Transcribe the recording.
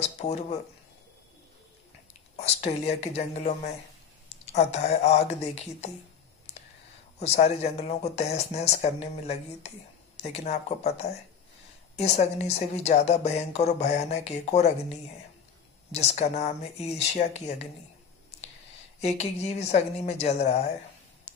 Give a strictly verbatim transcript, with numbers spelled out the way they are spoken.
पूर्व ऑस्ट्रेलिया के जंगलों में अथाह आग देखी थी, वो सारे जंगलों को तहस नहस करने में लगी थी। लेकिन आपको पता है, इस अग्नि से भी ज़्यादा भयंकर और भयानक एक और अग्नि है, जिसका नाम है ईर्ष्या की अग्नि। एक एक जीव इस अग्नि में जल रहा है।